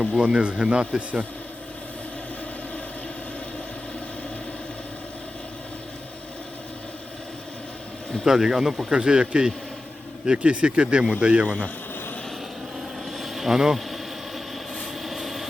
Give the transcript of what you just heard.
Було не згинатися. Віталік, а ну покажи, який скільки диму дає вона. Ану.